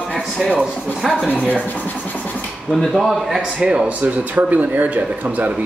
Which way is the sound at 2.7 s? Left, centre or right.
Centre.